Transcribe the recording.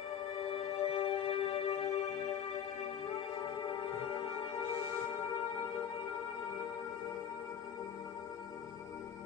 (no speech)